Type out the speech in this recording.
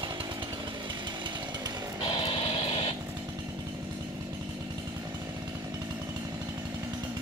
(no speech)